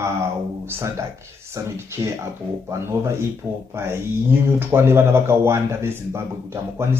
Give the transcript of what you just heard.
SADC Summit chair, apo panova ipo painyunyutwa nevana vakawanda veZimbabwe Kuti hamukwanisi.